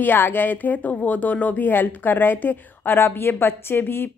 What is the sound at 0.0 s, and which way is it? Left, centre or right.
A woman's voice, left.